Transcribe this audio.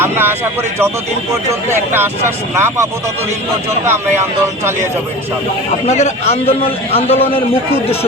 আমরা আশা করি যতদিন পর্যন্ত একটা আশ্বাস না পাবো ততদিন পর্যন্ত আমরা এই আন্দোলন চালিয়ে যাবো ইনশাআল্লাহ। আপনাদের আন্দোলনের মুখ্য উদ্দেশ্য?